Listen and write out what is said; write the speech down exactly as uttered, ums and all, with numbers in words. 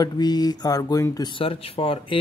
What we are going to search for.